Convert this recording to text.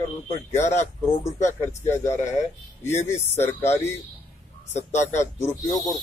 और उन पर 11 करोड़ रुपया खर्च किया जा रहा है। ये भी सरकारी सत्ता का दुरुपयोग और।